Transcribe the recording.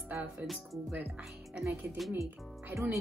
Stuff in school, but an academic, I don't.